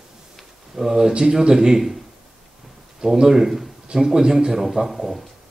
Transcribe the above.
지주들이 돈을 증권 형태로 받고.